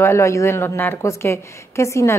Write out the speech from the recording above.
Lo ayuden los narcos, que Sinaloa.